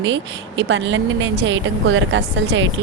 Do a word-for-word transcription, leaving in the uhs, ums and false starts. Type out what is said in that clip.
ఈ పనులన్నీ నేను చేయటం కుదరక అస్సలు చేయట్లేదు.